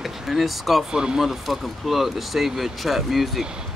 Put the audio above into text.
And this scarf for the motherfucking plug, the savior of trap music.